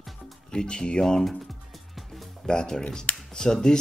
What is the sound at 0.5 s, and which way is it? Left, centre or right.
Speech, left.